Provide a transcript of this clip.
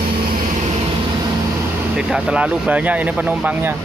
Tidak terlalu banyak ini penumpangnya.